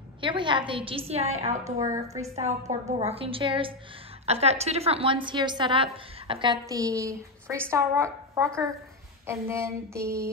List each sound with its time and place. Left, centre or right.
0.2 s a woman's voice: centre
1.6 s a woman's voice: centre
2.3 s a woman's voice: right